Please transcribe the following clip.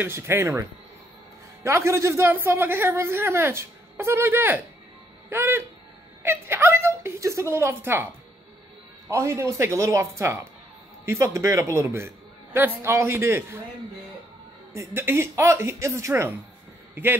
Chicanery. Y'all could have just done something like a hair versus hair match or something like that. Y'all didn't. He just took a little off the top. All he did was take a little off the top. He fucked the beard up a little bit. That's all he did. Trimmed it. It's a trim. He gave